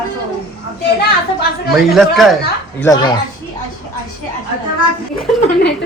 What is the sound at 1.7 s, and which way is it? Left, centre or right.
Speech, centre.